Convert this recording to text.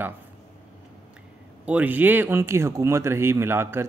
और ये उनकी हुकूमत रही मिलाकर।